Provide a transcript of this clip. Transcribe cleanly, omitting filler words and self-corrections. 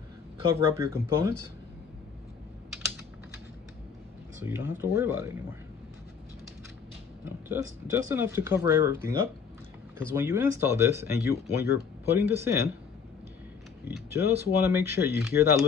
Cover up your components so you don't have to worry about it anymore. No, just enough to cover everything up, because when you install this and when you're putting this in, you just want to make sure you hear that little